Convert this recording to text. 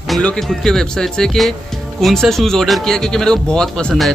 उन लोग के खुद के वेबसाइट से कि कौन सा शूज़ ऑर्डर किया, क्योंकि मेरे को बहुत पसंद आया।